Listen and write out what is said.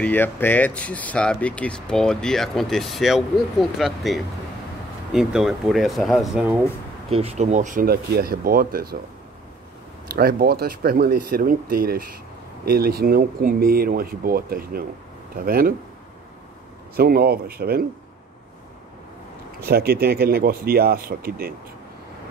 Cria pet sabe que pode acontecer algum contratempo. Então é por essa razão que eu estou mostrando aqui as botas, ó. As botas permaneceram inteiras. Eles não comeram as botas, não. Tá vendo? São novas, tá vendo? Isso aqui tem aquele negócio de aço aqui dentro.